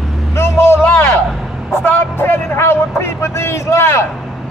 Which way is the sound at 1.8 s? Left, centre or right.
Left.